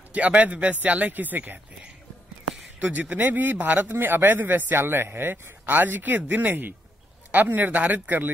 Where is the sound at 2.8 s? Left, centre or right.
Right.